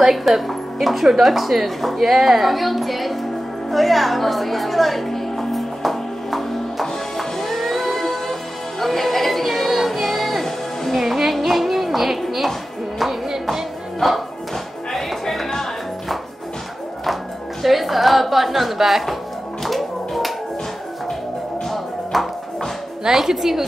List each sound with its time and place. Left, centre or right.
0.3 s speech: centre
3.7 s music: centre
11.0 s music: centre
14.0 s music: centre
17.0 s music: centre
21.6 s music: centre
23.1 s a woman's voice: centre